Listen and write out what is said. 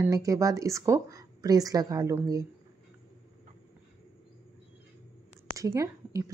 करने के बाद इसको प्रेस लगा लूँगी, ठीक है। ये।